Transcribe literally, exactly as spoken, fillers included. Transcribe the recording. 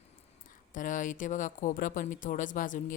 तर इथे बघा, खोबरं पण मी थोडंच भाजून घेतलं.